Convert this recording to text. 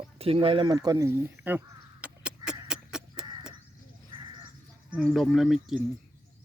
ทิ้งไว้แล้วมันก็หนีเอ้า ดมแล้วไม่กิน